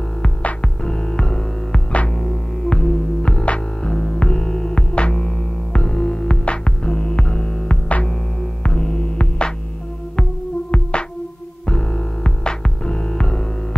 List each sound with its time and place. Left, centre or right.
0.2 s throbbing: left
8.6 s music: centre
10.7 s music: left